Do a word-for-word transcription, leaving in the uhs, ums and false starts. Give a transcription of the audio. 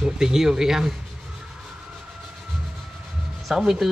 Tình yêu với em. sáu mươi tư.